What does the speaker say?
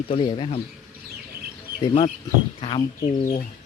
ตัวเลขนะครับ สิมาถามปู่